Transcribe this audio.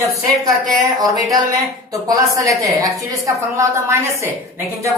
जब सेट करते हैं ऑर्बिटल में तो प्लस से लेते हैं, एक्चुअली इसका फॉर्मूला होता है माइनस से, लेकिन जब